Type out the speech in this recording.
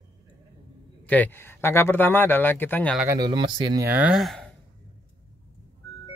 Oke, langkah pertama adalah kita nyalakan dulu mesinnya.